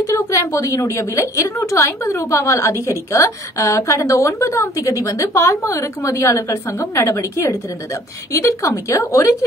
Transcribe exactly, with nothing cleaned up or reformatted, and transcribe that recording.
Kilogram பொதியினுடைய விலை இருநூற்று ஐம்பது ரூபாவால் அதிகரிக்க கடந்த ஒன்பதாம் திகதி வந்து பால்மா இறக்குமதியாளர்கள் சங்கம் நடவடிக்கை எடுத்திருந்தது. இதற்கமைய ஒரு